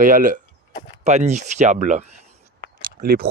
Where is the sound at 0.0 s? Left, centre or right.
Right.